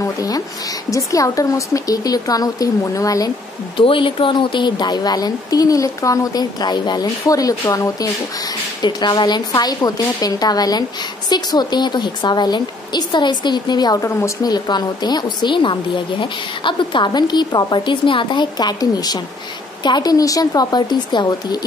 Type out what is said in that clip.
होते हैं जिसके आउटर मोस्ट में एक इलेक्ट्रॉन होते हैं मोनोवैलेंट, दो इलेक्ट्रॉन होते हैं डाइवैलेंट, तीन इलेक्ट्रॉन होते हैं ट्राइवैलेंट, फोर electron होते हैं वो टेट्रावैलेंट, फाइव होते हैं पेंटावैलेंट, सिक्स होते हैं तो हेक्सावैलेंट। इस तरह इसके जितने भी आउटर मोस्ट में इलेक्ट्रॉन होते हैं उससे ये नाम दिया गया है। अब कार्बन की प्रॉपर्टीज में आता है catenation. Catenation properties क्या होती है?